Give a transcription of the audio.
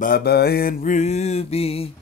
Bubba and Ruby.